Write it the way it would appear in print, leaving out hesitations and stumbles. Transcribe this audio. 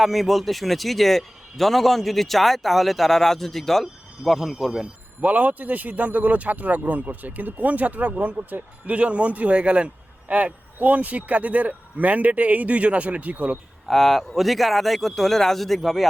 আমি বলতে শুনেছি যে জনগণ যদি চায় তাহলে তারা রাজনৈতিক দল গঠন করবেন। বলা হচ্ছে যে সিদ্ধান্তগুলো ছাত্ররা গ্রহণ করছে, কিন্তু কোন ছাত্ররা গ্রহণ করছে? দুজন মন্ত্রী হয়ে গেলেন, কোন শিক্ষার্থীদের ম্যান্ডেটে এই দুইজন আসলে ঠিক হলো? অধিকার আদায় করতে হলে রাজনৈতিকভাবেই।